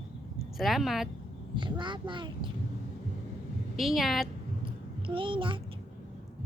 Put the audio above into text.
Salamat. Salamat. Ingat. Ingat.